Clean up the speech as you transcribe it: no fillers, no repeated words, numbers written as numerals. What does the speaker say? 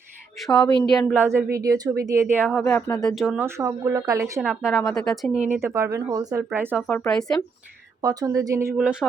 সব ইন্ডিয়ান ব্লাউজের ভিডিও ছবি দিয়ে দেওয়া হবে আপনাদের জন্য। সবগুলো কালেকশন আপনারা আমাদের কাছে নিয়ে নিতে পারবেন wholesale price, offer প্রাইসে। পছন্দের জিনিসগুলো সব।